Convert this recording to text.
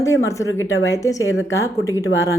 மருத்துவர்கிட்ட வைத்தியம் செய்யறதுக்காக கூட்டிக்கிட்டு வராங்க.